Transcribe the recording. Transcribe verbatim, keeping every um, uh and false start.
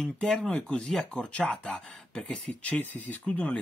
L'interno è così accorciata perché si, se si escludono le